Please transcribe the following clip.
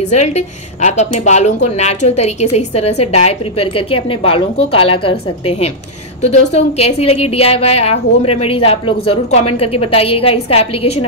Result. आप अपने बालों को नेचुरल तरीके से इस तरह से डाई प्रिपेयर करके अपने बालों को काला कर सकते हैं। तो दोस्तों कैसी लगी DIY home remedies आप लोग जरूर कमेंट करके बताइएगा। इसका एप्लीकेशन।